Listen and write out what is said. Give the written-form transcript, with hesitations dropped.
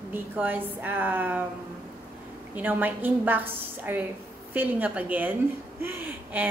Because, you know, my inbox are filling up again.